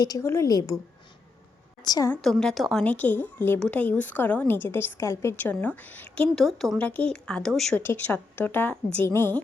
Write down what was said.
এটি হলো লেবু। আচ্ছা, তোমরা তো অনেকেই লেবুটা ইউজ করো নিজেদের স্ক্যাল্পের জন্য, কিন্তু তোমরা কি আদৌ সঠিক সত্যটা জেনে?